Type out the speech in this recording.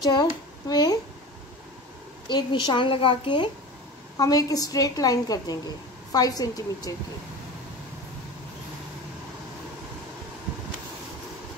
पे एक निशान लगा के हम एक स्ट्रेट लाइन कर देंगे 5 सेंटीमीटर की।